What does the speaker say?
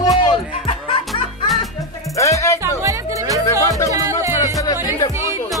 Samuel is gonna be so jealous. Pobrecito.